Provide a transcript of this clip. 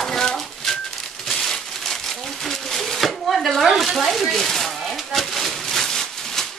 No. Thank you. She's been wanting to learn to play the guitar.